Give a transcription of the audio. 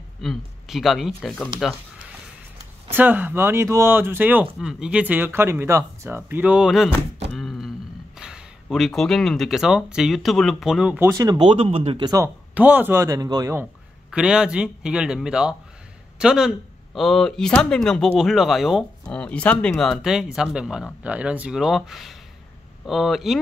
기감이 될 겁니다. 자, 많이 도와주세요. 이게 제 역할입니다. 자, 비로는 우리 고객님들께서 제 유튜브를 보시는 모든 분들께서 도와줘야 되는 거예요. 그래야지 해결됩니다. 저는 200, 300명 보고 흘러가요. 200, 300명한테 200, 300만원. 자, 이런 식으로.